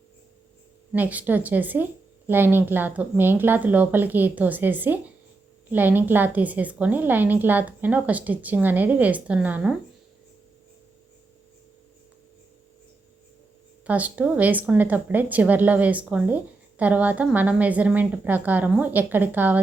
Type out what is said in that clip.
Next వచ్చేసి lining cloth, main cloth లోపలికి తోసేసి లైనింగ్ క్లాత్ తీసేసుకొని లైనింగ్ క్లాత్ పైన ఒక స్టిచ్చింగ్ అనేది వేస్తున్నాను. ఫస్ట్ వేసుకునేటప్పుడే చివర్లో వేసుకోండి. తర్వాత మన మెజర్మెంట్ ప్రకారము ఎక్కడికి కావాల్సిన.